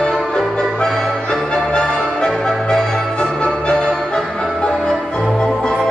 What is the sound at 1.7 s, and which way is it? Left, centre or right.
Music, left.